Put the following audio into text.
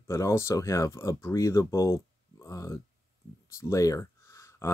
but also have a breathable layer.